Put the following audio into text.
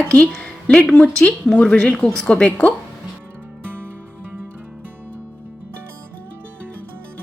ಹಾಕಿ lid ಮುಚ್ಚಿ 3 vigil ಕೂಗಿಸ್ಕೋಬೇಕು.